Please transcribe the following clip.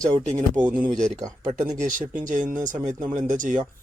ചവിട്ടി ഇങ്ങനെ പോകുന്നു എന്ന് വിചാരിക്കുക. പെട്ടെന്ന് ഗിയർ ഷിഫ്റ്റിംഗ് ചെയ്യുന്ന സമയത്ത് നമ്മൾ എന്താ ചെയ്യുക?